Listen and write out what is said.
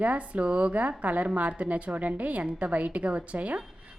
స్లోగా కలర్ మారుతున్నాయి చూడండి, ఎంత వైట్గా వచ్చాయో.